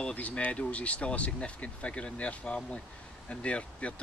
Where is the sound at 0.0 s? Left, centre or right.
Left.